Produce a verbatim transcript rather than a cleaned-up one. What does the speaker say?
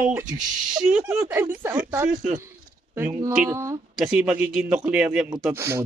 Dahil sa utot. Yung kin- kasi magiging nuclear yung utot mo.